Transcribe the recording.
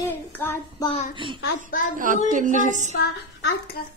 Катпа, атпа, Ат. Атка.